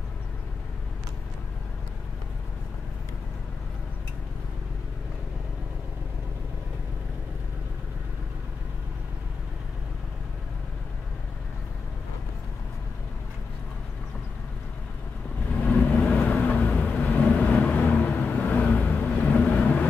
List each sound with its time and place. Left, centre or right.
15.5 s vehicle: left